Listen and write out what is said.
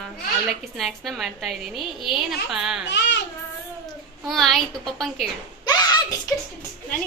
ಅವಲಕ್ಕಿ ಸ್ನ್ಯಾಕ್ಸ್ನ ಮಾಡ್ತಾ ಇದ್ದೀನಿ. ಏನಪ್ಪ? ಹ್ಞೂ, ಆಯಿತು, ಪಪ್ಪಂಗೆ ಕೇಳು. ನನಗೆ.